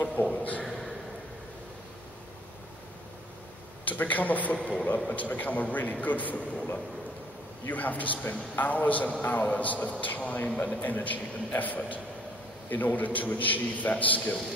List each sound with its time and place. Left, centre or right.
0.0 s a sound: left
0.4 s a man's voice: left
3.8 s a man's voice: left
7.6 s a man's voice: left